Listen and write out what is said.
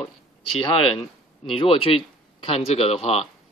其他人，你如果去看这个的话。